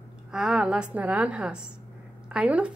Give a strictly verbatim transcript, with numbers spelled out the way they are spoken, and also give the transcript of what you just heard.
Ah, las naranjas. Hay una.